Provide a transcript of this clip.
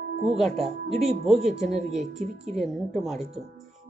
ಕೂಗಾಟ ಇಡೀ ಬೋಗಿಯ ಜನರಿಗೆ ಕಿರಿಕಿರಿಯನ್ನುಂಟು ಮಾಡಿತು.